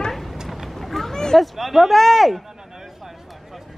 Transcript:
Yes, Robbie! No, it's fine, it's fine. Trust me.